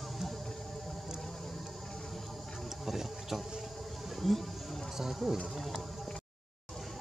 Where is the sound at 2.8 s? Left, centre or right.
Centre.